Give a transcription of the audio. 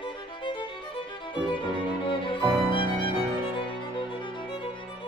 (no speech)